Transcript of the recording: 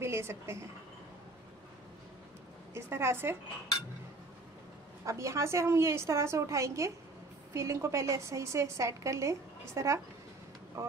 भी ले सकते हैं इस तरह से। अब यहाँ से हम ये इस तरह से उठाएंगे, फीलिंग को पहले सही से सेट कर लें इस तरह। और।